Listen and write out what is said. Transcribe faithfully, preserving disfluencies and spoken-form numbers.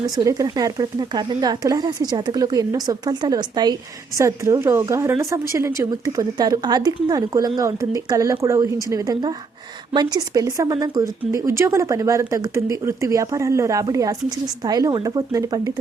సూర్యగ్రహణం ఏర్పడుతున్న కారణంగా తులారాశి జాతకులకు ఎన్నో సుఫలితాలు వస్తాయి. శత్రు, రోగ, రుణ సమస్యల నుంచి విముక్తి పొందుతారు. ఆర్థికంగా అనుకూలంగా ఉంటుంది. కలలో కూడా ఊహించిన విధంగా మంచి పెళ్లి సంబంధం కుదురుతుంది. ఉద్యోగుల పనిభారం తగ్గుతుంది. వృత్తి వ్యాపారాల్లో రాబడి ఆశించిన స్థాయిలో ఉండబోతుందని పండితులు.